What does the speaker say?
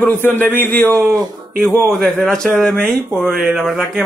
Producción de vídeo y juegos desde el HDMI, pues la verdad que